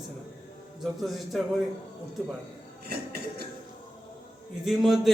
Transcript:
না, যত চেষ্টা করে উঠতে পারে না। ইতিমধ্যে।